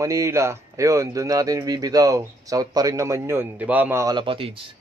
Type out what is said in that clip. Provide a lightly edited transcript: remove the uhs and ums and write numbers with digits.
Manila. Ayun, doon natin bibitaw. South pa rin naman yun, di ba mga kalapatids?